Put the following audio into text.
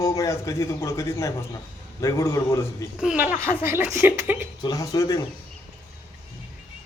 मी आज कधी इथून पुढे कधीच नाही फसणार. लय गोड गोड बोलत होती. मला हसायलाच येते. तुला हसू येते ना.